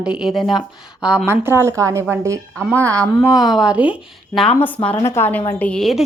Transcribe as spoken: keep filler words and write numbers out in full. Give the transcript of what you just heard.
ఏదైనా మంత్రాలు కానివ్వండి, అమ్మ అమ్మవారి నామస్మరణ కానివ్వండి, ఏది.